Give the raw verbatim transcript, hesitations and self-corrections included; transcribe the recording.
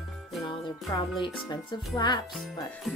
You know, they're probably expensive flaps, but.